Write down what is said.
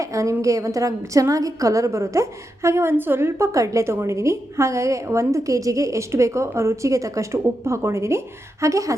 ನಿಮಗೆ ಒಂಥರ ಚೆನ್ನಾಗಿ ಕಲರ್ ಬರುತ್ತೆ. ಹಾಗೆ ಒಂದು ಸ್ವಲ್ಪ ಕಡಲೆ ತೊಗೊಂಡಿದ್ದೀನಿ. ಹಾಗಾಗಿ 1 ಕೆಜಿಗೆ ಎಷ್ಟು ಬೇಕೋ ರುಚಿಗೆ ತಕ್ಕಷ್ಟು ಉಪ್ಪು ಹಾಕ್ಕೊಂಡಿದ್ದೀನಿ. ಹಾಗೆ.